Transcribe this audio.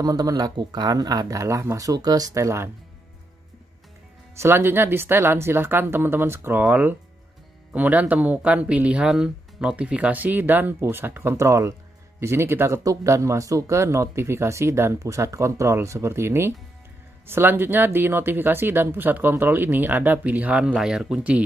Teman-teman lakukan adalah masuk ke setelan. Selanjutnya di setelan silahkan teman-teman scroll, kemudian temukan pilihan notifikasi dan pusat kontrol. Di sini kita ketuk dan masuk ke notifikasi dan pusat kontrol seperti ini. Selanjutnya di notifikasi dan pusat kontrol ini ada pilihan layar kunci.